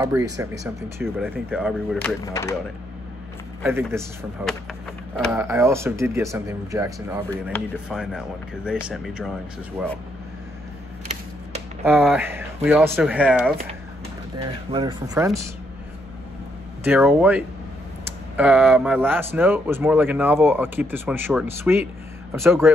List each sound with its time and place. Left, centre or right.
0.0 s speech: centre
3.6 s speech: centre
12.0 s speech: centre
14.7 s speech: centre
16.8 s speech: centre